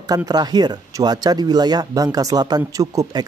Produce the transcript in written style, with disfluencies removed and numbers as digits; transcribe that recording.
Pekan terakhir, cuaca di wilayah Bangka Selatan cukup.